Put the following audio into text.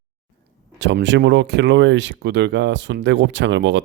점심으로 킬러웨일 식구들과 순대곱창을 먹었다.